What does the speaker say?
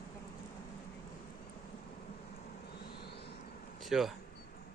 Все.